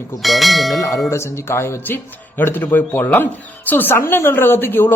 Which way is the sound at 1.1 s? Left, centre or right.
Left.